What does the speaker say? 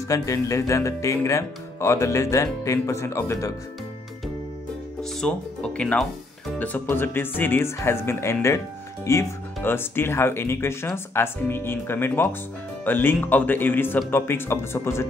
Contain less than the 10 gram or the less than 10% of the drug. So okay, now the suppository series has been ended. If still have any questions, ask me in comment box. A link of the every subtopics of the suppository.